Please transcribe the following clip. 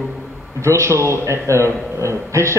virtual page.